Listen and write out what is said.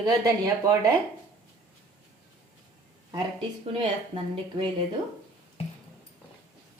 ధనియా powder అర tea spoon వేస్తున్నాను, ఎక్కువ వేయలేదు.